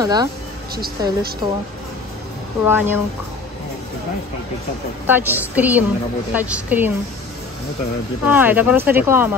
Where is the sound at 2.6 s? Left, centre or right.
Centre.